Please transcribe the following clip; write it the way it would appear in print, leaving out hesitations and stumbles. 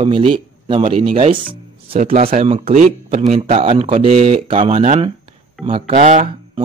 pemilik nomor ini guys. Setelah saya mengklik permintaan kode keamanan, maka